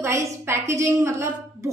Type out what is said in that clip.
Guys packaging मतलब।